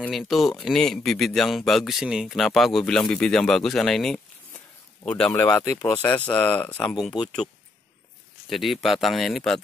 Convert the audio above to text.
Ini bibit yang bagus ini. Kenapa gue bilang bibit yang bagus? Karena ini udah melewati proses sambung pucuk. Jadi batangnya ini